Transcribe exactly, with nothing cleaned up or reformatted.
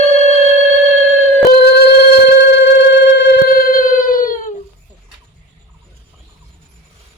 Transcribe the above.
(no speech)